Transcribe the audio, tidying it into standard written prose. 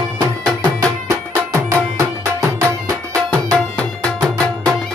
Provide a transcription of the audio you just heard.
(no speech)